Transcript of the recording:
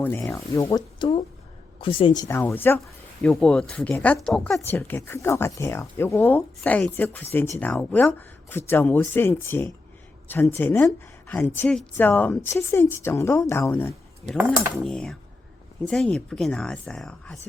나오네요. 요것도 9cm 나오죠? 요거 두 개가 똑같이 이렇게 큰 것 같아요. 요거 사이즈 9cm 나오고요. 9.5cm, 전체는 한 7.7cm 정도 나오는 이런 화분이에요. 굉장히 예쁘게 나왔어요. 아주.